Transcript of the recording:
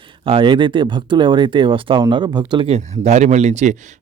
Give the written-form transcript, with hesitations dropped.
ఏదైతే భక్తులు ఎవరైతే వస్తూ ఉన్నారో భక్తులకి దారి మళ్లించి.